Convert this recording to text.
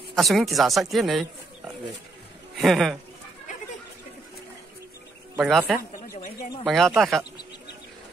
A sung in kizasak ti nei. Bangzat he? Bangzat ta kha?